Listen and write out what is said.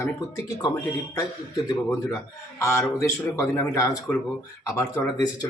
আমি প্রত্যেকটি কমেন্টে রিপ্লাই উত্তর দেবো বন্ধুরা। আর ওদের সঙ্গে কদিন আমি ডান্স করব, আবার তো ওরা দেশে চলে।